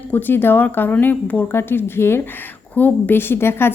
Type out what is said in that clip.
কুচি দেওয়ার কারণে বোরকাটির ঘের খুব বেশি দেখা।